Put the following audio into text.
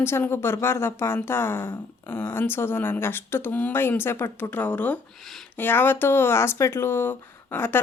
ಮನುಷ್ಯನಿಗೂ ಬರಬಾರ್ದಪ್ಪ ಅಂತ ಅನಿಸೋದು ನನಗೆ. ಅಷ್ಟು ತುಂಬ ಹಿಂಸೆ ಪಟ್ಬಿಟ್ರು ಅವರು. ಯಾವತ್ತೂ ಹಾಸ್ಪೆಟ್ಲು ಆ ಥರ.